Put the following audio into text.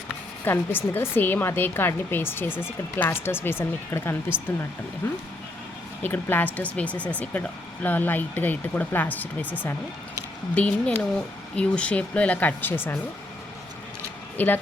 కనిపిస్తుంది కదా, సేమ్ అదే కార్డ్ని పేస్ట్ చేసేసి ఇక్కడ ప్లాస్టర్స్ వేసాను. మీకు ఇక్కడ కనిపిస్తున్నట్టుంది. ఇక్కడ ప్లాస్టర్స్ వేసేసేసి ఇక్కడ లైట్గా ఇటు కూడా ప్లాస్టర్ వేసేసాను. దీన్ని నేను యూ షేప్లో ఇలా కట్ చేశాను. ఇలా.